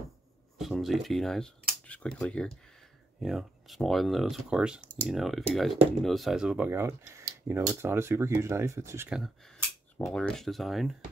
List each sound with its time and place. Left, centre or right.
0.6 s cutlery: centre
3.2 s speech: centre